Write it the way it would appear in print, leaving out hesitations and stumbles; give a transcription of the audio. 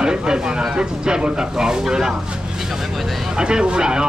你骗的啦，这一只无十大有的啦。啊，这有来哦。